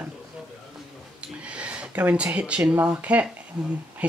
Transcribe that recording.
Go into Hitchin Market in